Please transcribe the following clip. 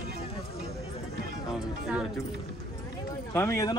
స్వామి ఏదైనా.